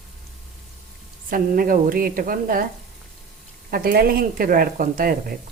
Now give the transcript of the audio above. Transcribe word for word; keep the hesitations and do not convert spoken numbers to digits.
ಸಣ್ಣಗೆ ಉರಿ ಇಟ್ಕೊಂಡು ಹಗಲೆಲ್ಲ ಹಿಂಗೆ ತಿರುಗಾಡ್ಕೊತ ಇರಬೇಕು.